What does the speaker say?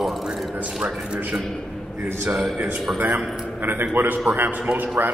Really, this recognition is for them. And I think what is perhaps most gratifying.